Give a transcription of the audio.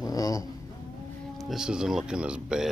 Well, this isn't looking as bad.